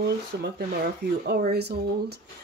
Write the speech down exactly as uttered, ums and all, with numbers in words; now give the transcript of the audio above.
Some of them are a few hours old.